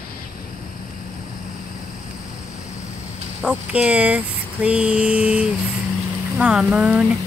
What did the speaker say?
Focus, please. Come on, moon.